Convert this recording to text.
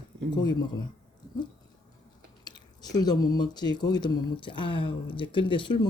고기 먹으면. 응? 술도 못 먹지, 고기도 못 먹지. 아유, 이제 근데 술.